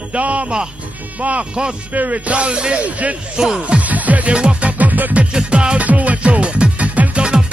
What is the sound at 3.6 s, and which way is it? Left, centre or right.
Music, right.